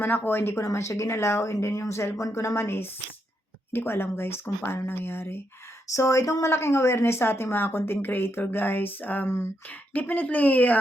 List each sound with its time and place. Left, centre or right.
0.3 s speech: left
0.7 s speech: left
1.0 s speech: left
2.1 s speech: left
3.7 s speech: left
5.9 s speech: left
9.2 s speech: left
9.9 s speech: left